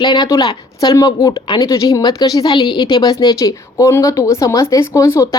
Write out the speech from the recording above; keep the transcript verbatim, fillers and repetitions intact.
ना तुला, चल मग उठ. आणि तुझी हिंमत कशी झाली इथे बसण्याची? कोण ग तू? समजतेस कोण स्वतः?